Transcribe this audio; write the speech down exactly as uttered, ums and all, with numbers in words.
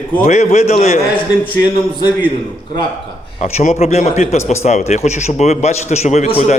Ви видали- Належним чином завірено. Крапка. А в чому проблема підпис поставити? Я хочу, щоб ви бачите, що ви То, що відповідаєте.